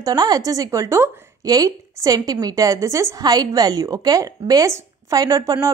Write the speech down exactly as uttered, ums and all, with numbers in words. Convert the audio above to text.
H is equal to eight centimeter. This is height value. Okay, base find out பண்ணோம்.